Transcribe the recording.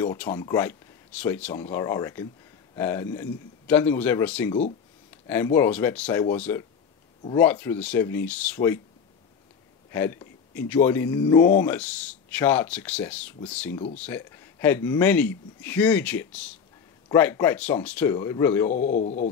All-time great Sweet songs, I reckon. Don't think it was ever a single. And what I was about to say was that right through the 70s, Sweet had enjoyed enormous chart success with singles, had many huge hits, great, great songs too, really, all.